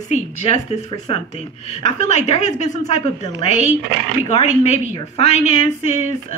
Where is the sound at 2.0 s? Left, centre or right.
Left.